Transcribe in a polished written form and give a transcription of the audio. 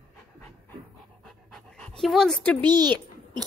He wants to be.